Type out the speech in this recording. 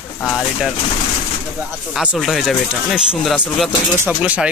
আর এটার আঁচলটা হয়ে যাবে এটা অনেক সুন্দর আঁচলগুলো। তো এগুলো সবগুলো শাড়ি।